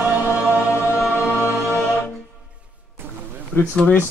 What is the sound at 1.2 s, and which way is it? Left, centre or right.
Music, left.